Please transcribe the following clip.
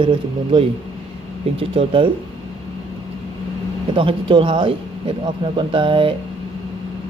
រើសចំនួនលុយយើងចុចចូលទៅអ្នកទាំងអស់ចុចចូលហើយអ្នកទាំងអស់គ្នាគ្រាន់តែ។